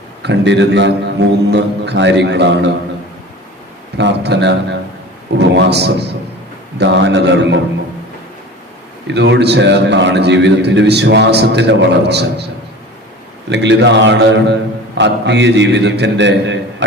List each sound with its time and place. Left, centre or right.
0.2 s a man's voice: right
3.9 s a man's voice: right
9.0 s a man's voice: right
13.5 s a man's voice: right